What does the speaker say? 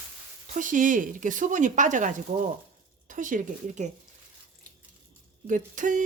톳이 이렇게 수분이 빠져가지고 톳이 이렇게 튼.